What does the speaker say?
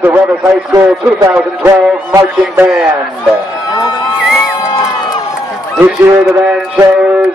The Reavis High School 2012 Marching Band. This year the band chose